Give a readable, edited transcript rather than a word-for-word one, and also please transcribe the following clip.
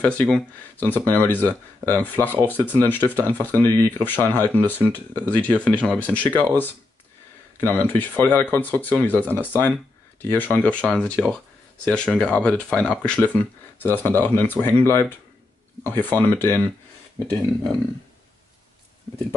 Befestigung. Sonst hat man ja immer diese flach aufsitzenden Stifte einfach drin, die die Griffschalen halten. Das sieht hier, finde ich, nochmal ein bisschen schicker aus. Genau, wir haben natürlich Vollerdkonstruktion, wie soll es anders sein? Die Hirschhorn-Griffschalen sind hier auch sehr schön gearbeitet, fein abgeschliffen, sodass man da auch nirgendwo hängen bleibt. Auch hier vorne mit den